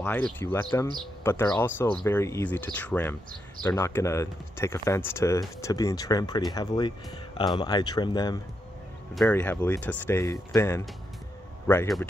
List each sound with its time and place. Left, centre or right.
0.0 s speech: centre
9.1 s speech: centre